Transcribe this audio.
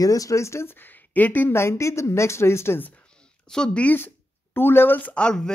Nearest resistance, 1890 the next resistance. So these two levels are